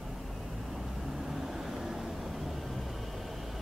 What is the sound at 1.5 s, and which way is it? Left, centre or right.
Vehicle, centre.